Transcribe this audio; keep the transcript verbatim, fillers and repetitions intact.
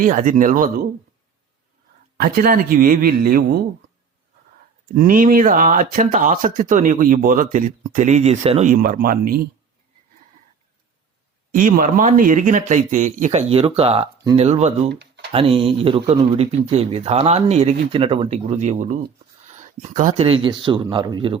అది నిల్వదు, అచలానికి ఇవేవీ లేవు. నీ మీద అత్యంత ఆసక్తితో నీకు ఈ బోధ తెలి తెలియజేశాను ఈ మర్మాన్ని. ఈ మర్మాన్ని ఎరిగినట్లయితే ఇక ఎరుక నిల్వదు అని ఎరుకను విడిపించే విధానాన్ని ఎరిగించినటువంటి గురుదేవులు ఇంకా తెలియజేస్తూ ఉన్నారు. ఎరుక.